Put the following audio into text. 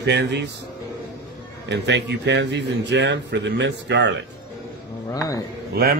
Penzeys. And thank you, Penzeys and Jen, for the minced garlic. All right. Lemon.